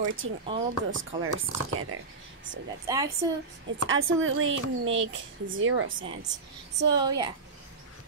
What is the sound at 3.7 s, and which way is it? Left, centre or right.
Speech, right.